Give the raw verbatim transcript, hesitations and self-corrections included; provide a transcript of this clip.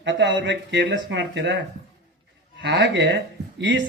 ಅಥವಾ ಅದ್ರ ಬಗ್ಗೆ ಕೇರ್ಲೆಸ್ ಮಾಡ್ತೀರಾ? ಹಾಗೆ ಈ.